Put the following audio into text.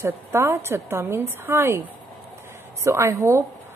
Chatta. Chatta means hive. So I hope